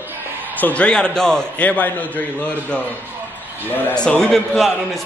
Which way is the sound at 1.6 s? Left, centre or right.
Centre.